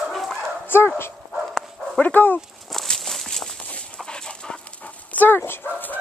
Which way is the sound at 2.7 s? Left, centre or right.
Centre.